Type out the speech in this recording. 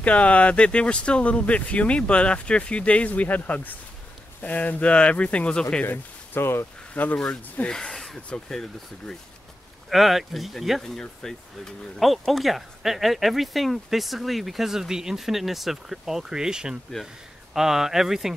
They were still a little bit fumy, but after a few days we had hugs, and everything was okay then. So, in other words, it's okay to disagree. Yeah. In your faith, like in your... Oh yeah. Everything basically, because of the infiniteness of all creation. Yeah. Everything